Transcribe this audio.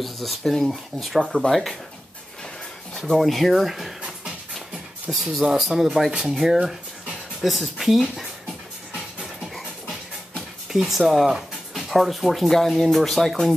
This is a spinning instructor bike. So go in here. This is some of the bikes in here. This is Pete. Pete's hardest working guy in the indoor cycling.